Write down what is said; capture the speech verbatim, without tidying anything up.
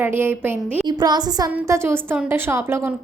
Ready అయిపోయింది. ఈ process అంతా చూస్తుంటే షాప్లో కొనుక్కు.